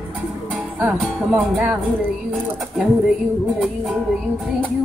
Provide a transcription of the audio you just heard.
Come on now, who do you, now who do you, who do you, who do you think you